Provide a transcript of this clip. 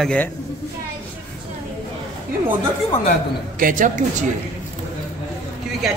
गया? ये मोदक क्यों मंगाया तूने? केचप क्यों चाहिए? क्योंकि?